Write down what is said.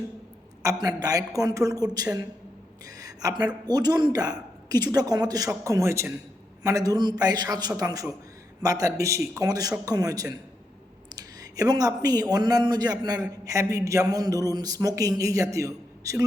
আপনার diet control করছেন, আপনার ওজনটা কিছুটা কমাতে সক্ষম হয়েছেন, মানে ধরুন প্রায় 7% বা তার বেশি কমাতে সক্ষম হয়েছেন, এবং আপনি অন্যান্য যে আপনার হ্যাবিট, যেমন ধরুন স্মোকিং এই জাতীয়, সেগুলো।